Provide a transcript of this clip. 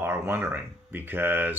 Are wondering because